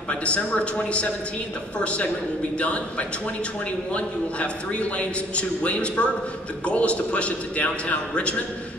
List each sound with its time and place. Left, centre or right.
0.1 s a man's voice: left